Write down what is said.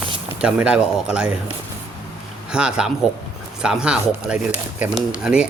จำไม่ได้ว่าออกอะไร536 356อะไรนี่แหละ แต่มันอันนี้